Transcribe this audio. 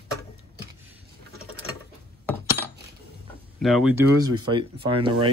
Now what we do is we find the right